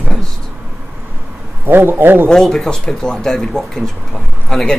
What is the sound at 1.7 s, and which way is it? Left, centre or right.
Speech, right.